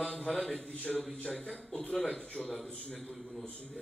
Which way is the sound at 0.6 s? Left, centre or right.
Left.